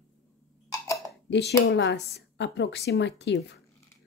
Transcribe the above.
Deci eu las aproximativ.